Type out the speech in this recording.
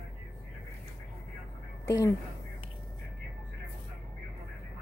10.